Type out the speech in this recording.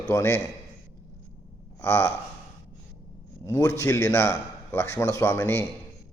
తోనే ఆ మూర్ఛిల్లిన లక్ష్మణస్వామిని.